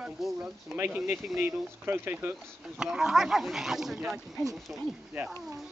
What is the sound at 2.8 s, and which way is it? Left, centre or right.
Speech, centre.